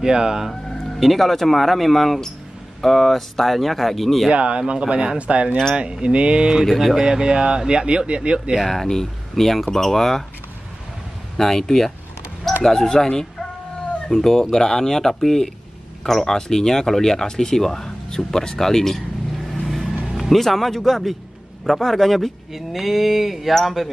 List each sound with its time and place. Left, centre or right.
0.0 s speech: right
0.9 s speech: centre
4.3 s speech: right
5.2 s speech: right
5.8 s speech: right
6.6 s speech: centre
7.0 s speech: right
8.6 s speech: centre
11.3 s speech: centre
14.1 s speech: centre
19.6 s vehicle: centre
20.3 s speech: centre
22.5 s a sound: centre